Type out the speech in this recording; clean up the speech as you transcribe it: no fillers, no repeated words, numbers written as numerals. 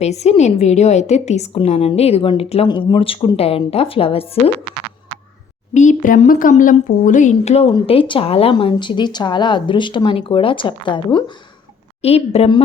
చెప్పేసి నేను వీడియో అయితే తీసుకున్నానండి. ఇదిగోండి, ఇట్లా ముడుచుకుంటాయంట ఫ్లవర్స్. ఈ బ్రహ్మకమలం పువ్వులు ఇంట్లో ఉంటే చాలా మంచిది, చాలా అదృష్టం అని కూడా చెప్తారు. ఈ బ్రహ్మ